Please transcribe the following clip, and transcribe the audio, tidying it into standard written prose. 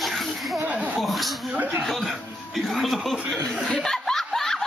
Box. You got over.